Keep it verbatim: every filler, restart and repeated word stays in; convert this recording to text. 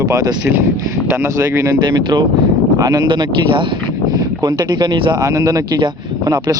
पाहत असतील त्यांनासुद्धा एक विनंती आहे मित्रो, आनंद नक्की घ्या, कोणत्या ठिकाणी जा, आनंद नक्की घ्या, पण आपल्या.